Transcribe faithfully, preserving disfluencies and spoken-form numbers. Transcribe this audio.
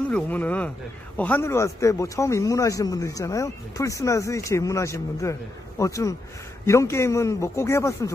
한우리 오면은 네. 어, 한우리 왔을 때 뭐 처음 입문하시는 분들 있잖아요. 네. 플스나 스위치 입문하시는 분들 네. 어, 좀 이런 게임은 뭐 꼭 해봤으면.